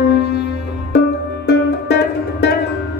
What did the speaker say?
(no speech)